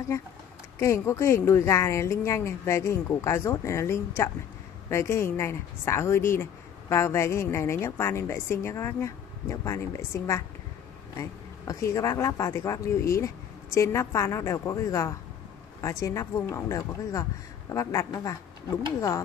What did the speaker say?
Nhé. Cái hình có cái hình đùi gà này linh nhanh này, về cái hình củ cà rốt này là linh chậm này, về cái hình này này xả hơi đi này, và về cái hình này là nhấc van lên vệ sinh nhé các bác nhé, nhấc van lên vệ sinh van. Đấy. Và khi các bác lắp vào thì các bác lưu ý này, trên nắp van nó đều có cái G và trên nắp vung nó cũng đều có cái G, các bác đặt nó vào đúng cái G.